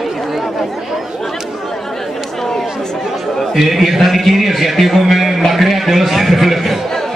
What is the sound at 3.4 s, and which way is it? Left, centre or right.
A man's voice, centre.